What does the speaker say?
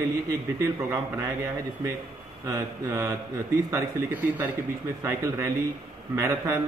लिए एक detail programme बनाया गया है, जिसमें 30 तारीख से लेकर 3 तारीख के बीच में cycle rally, marathon.